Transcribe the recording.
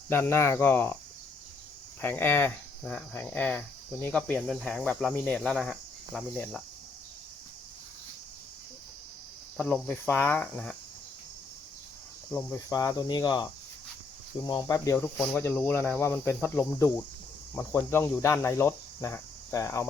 ด้านหน้าก็ แผงแอร์นะฮะแผงแอร์ตัวนี้ก็เปลี่ยนเป็นแผงแบบลามิเนตแล้วนะฮะลามิเนตละ พัดลมไฟฟ้านะฮะ พัดลมไฟฟ้าตัวนี้ก็ คือมองแป๊บเดียวทุกคนก็จะรู้แล้วนะว่ามันเป็นพัดลมดูด มันควรต้องอยู่ด้านในรถนะฮะแต่เอา